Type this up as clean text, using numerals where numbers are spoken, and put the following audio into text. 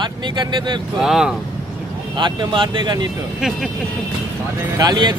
हाथ नहीं करने दो इसको। हाँ, हाथ में मार देगा नहीं तो। खाली।